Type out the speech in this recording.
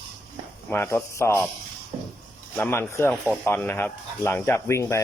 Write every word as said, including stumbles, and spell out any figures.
มาทดสอบ น้ำมันเครื่องโฟตอนนะครับ หลังจากวิ่งไป